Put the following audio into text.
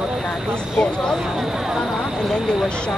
This boat and then they were shy.